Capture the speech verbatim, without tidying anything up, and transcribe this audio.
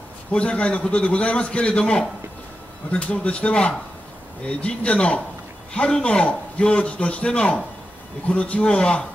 放射会のことでございますけれども、私どもとしては、えー、神社の春の行事としてのこの地方は。